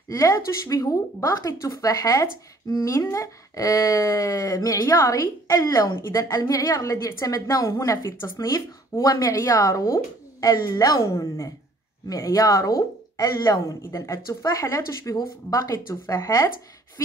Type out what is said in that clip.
لا تشبه باقي التفاحات من معيار اللون. إذا المعيار الذي اعتمدناه هنا في التصنيف هو معيار اللون، معيار اللون. إذا التفاحة لا تشبه باقي التفاحات.